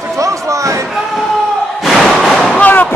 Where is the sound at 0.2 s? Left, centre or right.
Right.